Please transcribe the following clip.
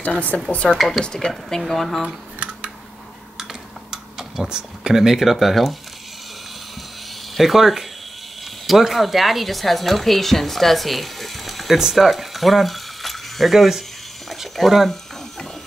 Done a simple circle just to get the thing going, huh? Can it make it up that hill? Hey, Clark, look. Oh, Daddy just has no patience, does he? It's stuck. Hold on. There it goes. Watch it go. Hold on.